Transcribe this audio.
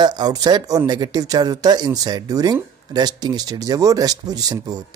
Outside और negative charge होता है inside during resting state, जब वो रेस्ट पोजीशन पे होते हैं।